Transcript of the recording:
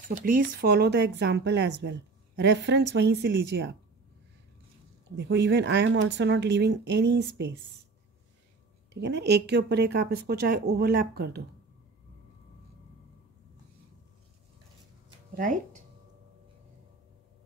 So please follow the example as well, reference वहीं से लीजिए आप। देखो even I am also not leaving any space, ठीक है ना। एक के ऊपर एक आप इसको चाहे ओवरलैप कर दो, राइट।